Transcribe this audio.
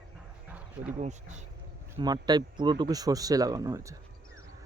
ওদিকে মাঠটায় পুরোটুকু সর্ষে লাগানো হয়েছে।